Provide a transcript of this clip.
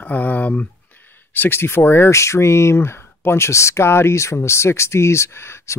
64 Airstream, bunch of Scotties from the 60s, some